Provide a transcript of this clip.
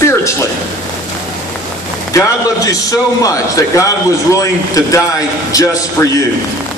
Spiritually. God loved you so much that God was willing to die just for you.